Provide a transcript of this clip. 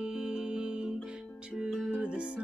To the